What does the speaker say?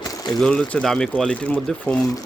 এগুলো হচ্ছে দামি কোয়ালিটির মধ্যে ফোম।